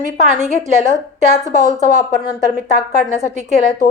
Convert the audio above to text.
मी पाणी घेतलेलं त्याच बाउलचा वापर नंतर मी ताक काढण्यासाठी केलाय, तो.